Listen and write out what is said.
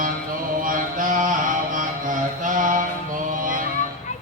Sāvakasaṅgho,